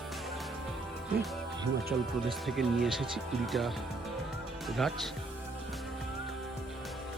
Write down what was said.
হিমাচল প্রদেশ থেকে নিয়ে এসেছি 20টা গাছ।